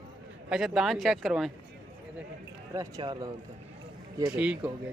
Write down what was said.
अच्छा, दांत चेक करवाएं। फ्रेश चार दांत है ये। ठीक हो गया।